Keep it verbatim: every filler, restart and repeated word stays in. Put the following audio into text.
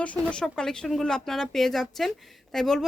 সুন্দর সব কালেকশনগুলো আপনারা পেয়ে যাচ্ছেন। তাই বলবো।